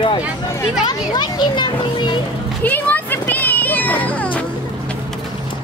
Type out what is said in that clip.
He licking Emily. He wants to be.